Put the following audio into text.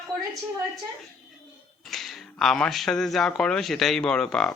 করেছি হয়েছে। আমার সাথে যা করো সেটাই বড় পাপ।